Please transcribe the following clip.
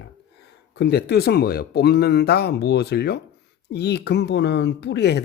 근데 뜻은 뭐예요? 뽑는다 무엇을요? 이 근본은 뿌리에.